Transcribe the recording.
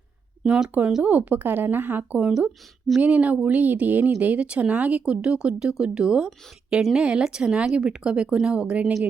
ನೋಡಿಕೊಂಡು ಉಪ್ಪು ಖಾರನ ಹಾಕ್ಕೊಂಡು ಮೀನಿನ ಹುಳಿ ಇದು ಏನಿದೆ ಇದು ಚೆನ್ನಾಗಿ ಕುದ್ದು ಕುದ್ದು ಕುದ್ದು ಎಣ್ಣೆ ಎಲ್ಲ ಚೆನ್ನಾಗಿ ಬಿಟ್ಕೋಬೇಕು. ನಾವು ಒಗ್ಗರಣೆಗೆ.